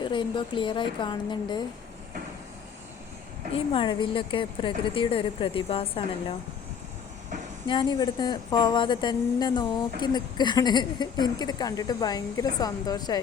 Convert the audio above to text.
Rainbow ക്ലിയറായി കാണുന്നുണ്ട്. ഈ മഴവില്ലൊക്കെ പ്രകൃതിയുടെ ഒരു പ്രതിഭാസമാണല്ലോ. ഞാനിവിടുന്ന് പോവാതെ തന്നെ നോക്കി നിൽക്കുകയാണ്. എനിക്കിത് കണ്ടിട്ട് ഭയങ്കര സന്തോഷമായി.